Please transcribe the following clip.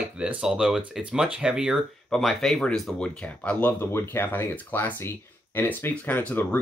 Like this, although it's much heavier, but my favorite is the wood cap. I love the wood cap. I think it's classy, and it speaks kind of to the